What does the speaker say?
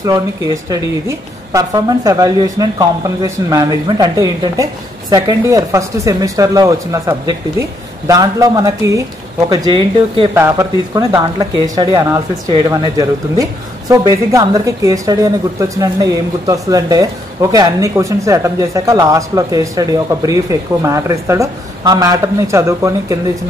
లోని case study ఇది. Performance evaluation and compensation management అంటే ఏంటంటే second year first సెమిస్టర్లో వచ్చిన సబ్జెక్ట్ ఇది. దాంట్లో మనకి ఒక జేఎన్టీయూకే పేపర్ తీసుకొని దాంట్లో case study analysis చేయడం అనేది జరుగుతుంది. సో బేసిక్గా అందరికీ కేస్ స్టడీ అని గుర్తొచ్చిన వెంటనే ఏం గుర్తొస్తుంది అంటే, ఓకే అన్ని క్వశ్చన్స్ అటెంప్ట్ చేశాక లాస్ట్లో కేస్ స్టడీ ఒక బ్రీఫ్ ఎక్కువ మ్యాటర్ ఇస్తాడు. ఆ మ్యాటర్ని చదువుకొని కింద ఇచ్చిన